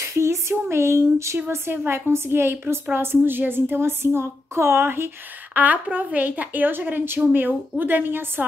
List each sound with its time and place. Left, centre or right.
0.0 s a sound: right
1.5 s a woman's voice: right
5.5 s a woman's voice: right